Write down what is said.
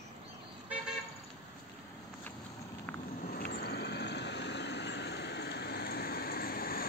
(no speech)